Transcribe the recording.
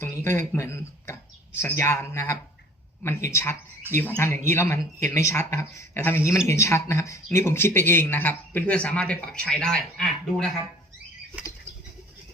ตรงนี้ก็เหมือนกับสัญญาณนะครับ มันเห็นชัด ดีกว่าทำอย่างนี้แล้วมันเห็นไม่ชัดนะครับ แต่ทำอย่างนี้มันเห็นชัดนะครับ นี่ผมคิดไปเองนะครับ เพื่อนๆสามารถไปปรับใช้ได้ อ่ะดูนะครับ